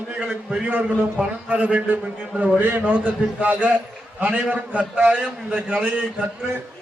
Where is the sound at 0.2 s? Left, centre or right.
Right.